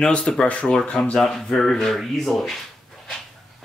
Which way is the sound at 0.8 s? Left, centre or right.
Left.